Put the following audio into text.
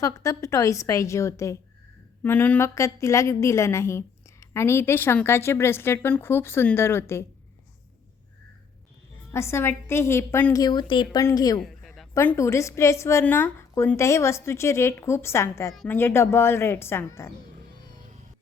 फक्त टॉईज पाहिजे होते, म्हणून मग का तिला दिलं नाही. आणि इथे शंखाचे ब्रेसलेट पण खूप सुंदर होते. असं वाटते हे पण घेऊ, ते पण घेऊ, पण टुरिस्ट प्लेसवर ना कोणत्याही वस्तूचे रेट खूप सांगतात, म्हणजे डबल रेट सांगतात.